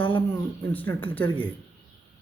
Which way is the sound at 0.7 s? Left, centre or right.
Centre.